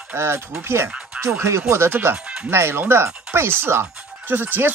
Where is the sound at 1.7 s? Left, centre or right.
Right.